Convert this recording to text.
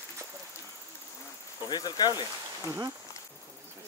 ¿Cogiste el cable?